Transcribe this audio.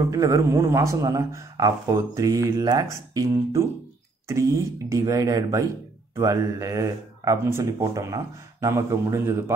15 வெறும் 3 மாதம் தானே. அப்போது 3 lakhs into 3 divided by 12 அப்படின்னு சொல்லி போட்டோம்னா நமக்கு முடிஞ்சதுப்பா.